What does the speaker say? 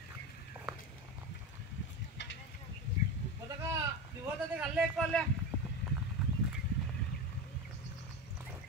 ನೀವು ಓದೋದಕ್ಕೆ ಅಲ್ಲೇ ಇಕ್ಕೋ, ಅಲ್ಲೇ.